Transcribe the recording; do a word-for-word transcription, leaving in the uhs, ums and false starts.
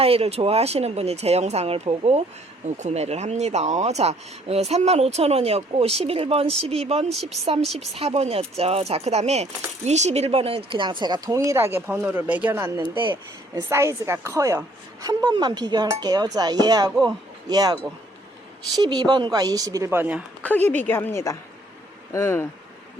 스타일을 좋아하시는 분이 제 영상을 보고 어, 구매를 합니다. 자, 삼만 오천 원이었고 십일 번, 십이 번, 십삼, 십사 번이었죠. 자, 그 다음에 이십일 번은 그냥 제가 동일하게 번호를 매겨놨는데 사이즈가 커요. 한 번만 비교할게요. 자, 얘하고 얘하고 십이 번과 이십일 번이요. 크기 비교합니다. 응.